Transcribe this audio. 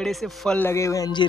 बड़े से फल लगे हुए अंजीर।